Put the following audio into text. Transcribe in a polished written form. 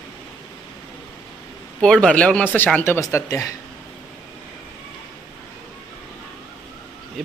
पोट भरल्यावर मस्त शांत बसतात त्या. हे.